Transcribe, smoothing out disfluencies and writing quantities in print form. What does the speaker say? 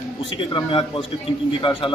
उसी के क्रम में आज पॉजिटिव थिंकिंग की कार्यशाला।